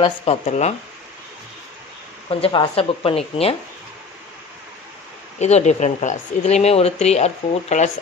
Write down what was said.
Colours பார்த்துடலாம். கொஞ்சம் ஃபாஸ்ட்டாக புக் பண்ணிக்கோங்க. இது ஒரு டிஃப்ரெண்ட் கலர்ஸ். இதுலேயுமே ஒரு 3 or 4 colours.